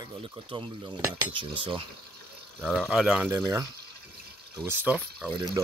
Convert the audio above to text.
I got a little tumble down in the kitchen, so I add on them here to the stuff. I already done.